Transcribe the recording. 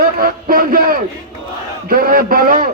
পর্যায়ে জোরে বলো।